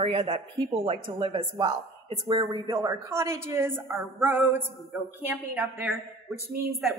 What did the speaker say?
Area that people like to live as well. It's where we build our cottages, our roads, we go camping up there, which means that